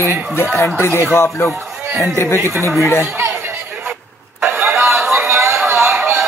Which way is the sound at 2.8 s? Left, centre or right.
Left.